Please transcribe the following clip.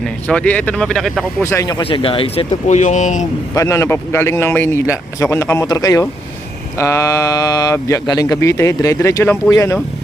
So ito naman pinakita ko po sa inyo kasi guys, ito po yung ano, galing ng Maynila. So kung nakamotor kayo, galing Cavite, dire-diretso lang po yan, no?